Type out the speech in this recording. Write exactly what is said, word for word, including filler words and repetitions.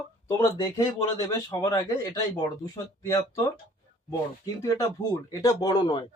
তোমরা দেখেই বলে দেবে সবার আগে এটাই বড়, দুশো তিয়াত্তর বড়, কিন্তু এটা ভুল, এটা বড় নয়।